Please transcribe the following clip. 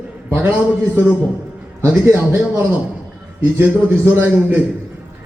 బగళాముఖి స్వరూపం. అందుకే అభయం వరదం. ఈ చేతిలో త్రిశూలాయుధం ఉండేది.